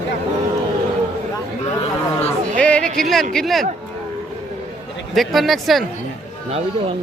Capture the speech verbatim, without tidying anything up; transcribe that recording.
এ এটা কিনলেন কিনলেন দেখবেন নাকছেন? না।